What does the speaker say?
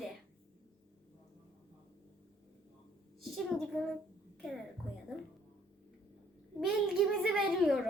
Şimdi bunu kenara koyalım. Bilgimizi veriyorum.